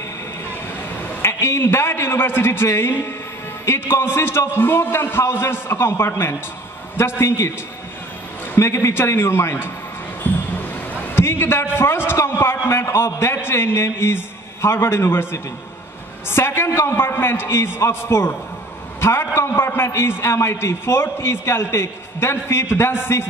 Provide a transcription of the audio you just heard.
In that university train, it consists of more than thousands of compartments. Just think it. Make a picture in your mind. Think that first compartment of that train name is Harvard University. Second compartment is Oxford. Third compartment is MIT. Fourth is Caltech. Then fifth, then sixth.